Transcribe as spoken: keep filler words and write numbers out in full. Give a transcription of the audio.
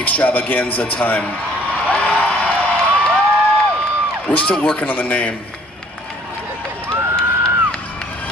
Extravaganza time. We're still working on the name.